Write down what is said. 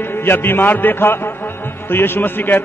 या बीमार देखा तो यीशु मसीह कहते।